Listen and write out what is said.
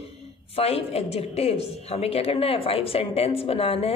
5 adjectives. हमें क्या करना है? 5 सेंटेंस बनाना है।